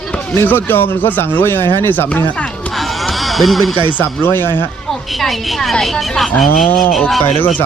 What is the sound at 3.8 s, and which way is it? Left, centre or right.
Speech, left.